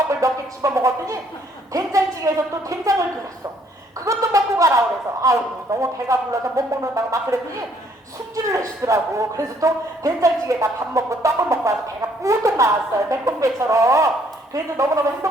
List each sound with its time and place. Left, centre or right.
0.2 s a man's voice: right
4.0 s a sound: right
5.2 s a man's voice: right
8.4 s a man's voice: right